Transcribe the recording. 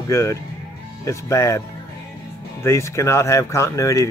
good. It's bad. These cannot have continuity.